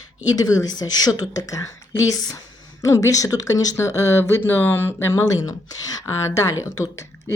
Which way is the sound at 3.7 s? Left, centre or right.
Left.